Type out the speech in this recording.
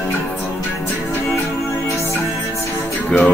Go.